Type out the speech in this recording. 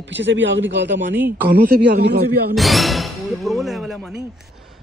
पीछे से भी आग निकालता मानी, कानों से भी आग निकालता। ये प्रो लेवल है मानी।